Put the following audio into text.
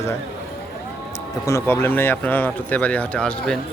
যায়। তো কোনো প্রবলেম নেই, আপনারা নাটোর তেবাড়িয়া হাটে আসবেন।